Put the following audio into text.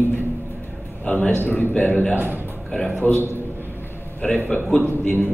Al maestrului Perlea, care a fost refăcut din